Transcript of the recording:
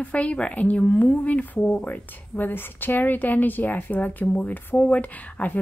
Favor and you're moving forward. With this Chariot energy, I feel like you're moving forward. I feel